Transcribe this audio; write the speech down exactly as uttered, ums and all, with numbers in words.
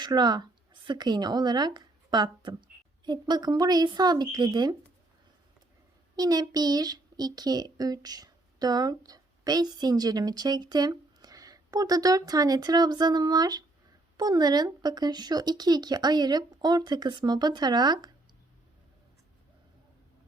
Boşluğa sık iğne olarak battım. Evet, bakın burayı sabitledim. Yine bir, iki, üç, dört, beş zincirimi çektim. Burada dört tane trabzanım var. Bunların bakın şu iki iki ayırıp orta kısma batarak